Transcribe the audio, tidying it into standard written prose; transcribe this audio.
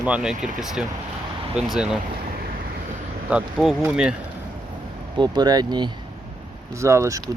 Мінімальною кількістю бензину. Так, по гумі, по передній залишку.